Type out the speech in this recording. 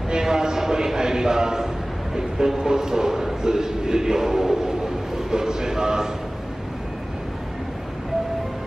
電話車庫に入ります。業務放送貫通10秒とします。